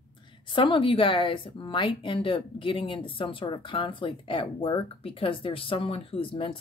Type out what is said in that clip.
Some of you guys might end up getting into some sort of conflict at work because there's someone who's